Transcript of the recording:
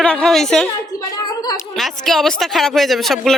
রাখা হয়েছে। আজকে অবস্থা খারাপ হয়ে যাবে সবগুলো।